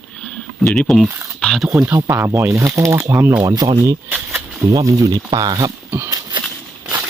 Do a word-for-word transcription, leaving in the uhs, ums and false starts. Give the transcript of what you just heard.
เดี๋ยวนี้ผมพาทุกคนเข้าป่าบ่อยนะครับ เพราะว่าความหลอนตอนนี้ ผมว่ามันอยู่ในป่าครับ